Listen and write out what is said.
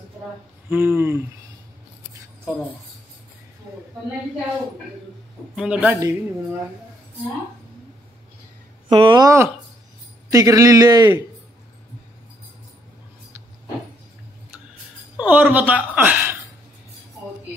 मैं तो डाढ़ी भी नहीं बनवा। हाँ? ओ, तिकर लीले। और बता।